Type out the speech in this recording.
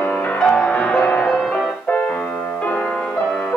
(no speech)